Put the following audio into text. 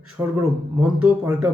সরগরম মন্ত পাল্টা।